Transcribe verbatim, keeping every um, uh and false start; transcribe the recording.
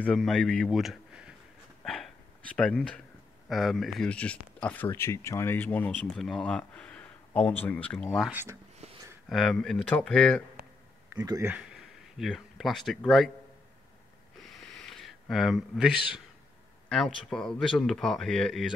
Than maybe you would spend um, if you was just after a cheap Chinese one or something like that. I want something that's gonna last. Um, in the top here, you've got your, your plastic grate. Um, this outer part, this under part here is